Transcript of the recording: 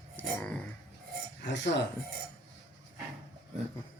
হাসা।